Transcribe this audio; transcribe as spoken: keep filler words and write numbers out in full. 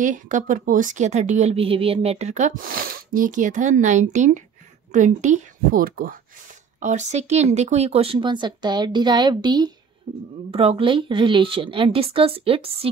ये कब प्रपोज किया था dual behaviour matter का? ये किया था nineteen twenty four को। और सेकेंड देखो, ये क्वेश्चन बन सकता है, derive de Broglie relation and discuss its।